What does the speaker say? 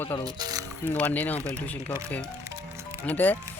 పోతాడు. ఇంక వాడిని నేనే పంపించాలి ట్యూషన్కి. ఓకే, అంటే.